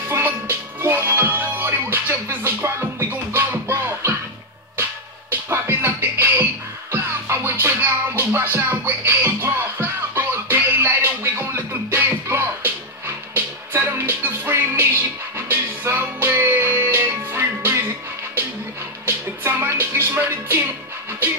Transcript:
From a quad, and bitch, if it's a problem, we gon' gum brawl. Popping up the A. I'm with Trigger, I'm with Russia, I'm with A-Raw. Broad daylight and we gon' let them things ball. Tell them niggas free me, she Subway, free Breezy. And tell my niggas murder team.